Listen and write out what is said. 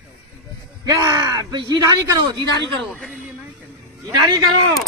सीधा नहीं करो, सीधा नहीं करो, सीधा नहीं करो।